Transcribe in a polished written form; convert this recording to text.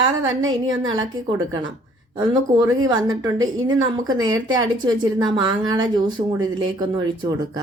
തന്നെ ഇനി ഒന്ന് ഇളക്കി കൊടുക്കണം. ഒന്ന് കുറുകി വന്നിട്ടുണ്ട്. ഇനി നമുക്ക് നേരത്തെ അടിച്ചു വെച്ചിരുന്ന മാങ്ങയുടെ ജ്യൂസും കൂടി ഇതിലേക്കൊന്ന് ഒഴിച്ചു കൊടുക്കാം.